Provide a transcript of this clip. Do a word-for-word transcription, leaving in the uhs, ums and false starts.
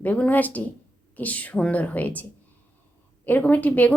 বেগুন গাছটি কি সুন্দর হয়েছে। এরকম একটি বেগুন।